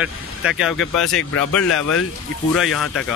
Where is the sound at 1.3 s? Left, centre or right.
Left.